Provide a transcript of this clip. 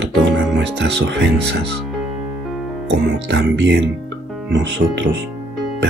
Perdona nuestras ofensas, como también nosotros.